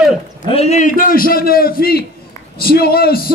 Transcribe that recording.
Les deux jeunes filles sur ce.